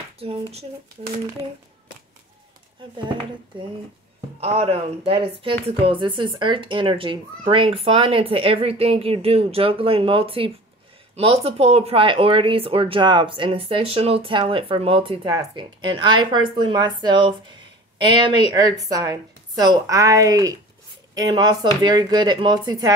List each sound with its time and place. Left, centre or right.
0.2 s speech: right
4.4 s speech: right